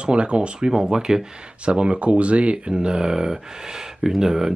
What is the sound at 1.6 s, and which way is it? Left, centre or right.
Speech, right.